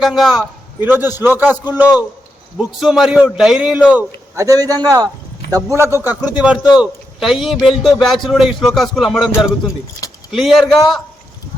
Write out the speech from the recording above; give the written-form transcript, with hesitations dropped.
ఈరోజు శ్లోకా స్కూల్లో బుక్స్ మరియు డైరీలు, అదేవిధంగా డబ్బులకు కకృతి పడుతూ టై, బెల్ట్, బ్యాచ్ కూడా ఈ శ్లోకా స్కూల్ అమ్మడం జరుగుతుంది. క్లియర్గా.